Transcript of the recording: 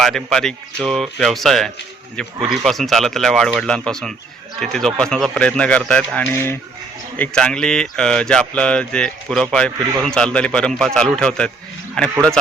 पारंपरिक जो व्यवसाय आहे, जे पूर्वीपासून चालत आल्या वाडवडिलांपासून, ते ते जोपासण्याचा प्रयत्न करतायत आणि एक चांगली जे आपलं जे पूर्वीपासून चालत आली परंपरा चालू ठेवत आहेत आणि पुढं.